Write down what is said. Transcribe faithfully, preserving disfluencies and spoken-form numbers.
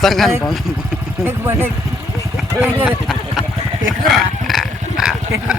ఎక్కు బండి ఎక్కు. ఎక్కు.